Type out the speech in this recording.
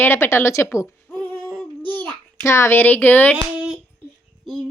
ఏడ పెట్టాలో చెప్పు. Very good.